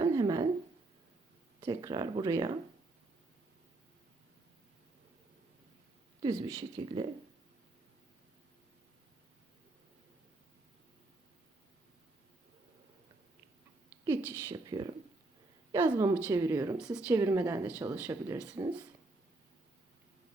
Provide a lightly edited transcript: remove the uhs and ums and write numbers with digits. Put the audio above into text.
Hemen tekrar buraya düz bir şekilde geçiş yapıyorum. Yazmamı çeviriyorum. Siz çevirmeden de çalışabilirsiniz.